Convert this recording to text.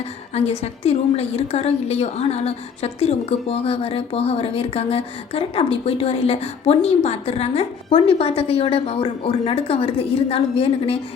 அங்கே சக்தி ரூமில் இருக்காரோ இல்லையோ, ஆனாலும் சக்தி ரூமுக்கு போக வர போக வரவே இருக்காங்க. கரெக்டாக அப்படி போயிட்டு வரையில பொன்னியும் பார்த்துடுறாங்க. பொன்னி பார்த்த கையோட ஒரு நடுக்கம் வருது. இருந்தாலும் வேணுக்குனே.